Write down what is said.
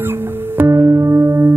(no speech)